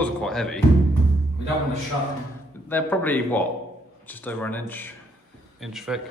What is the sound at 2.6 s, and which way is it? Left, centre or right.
A man's voice, centre.